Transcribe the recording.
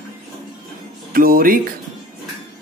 Chloric.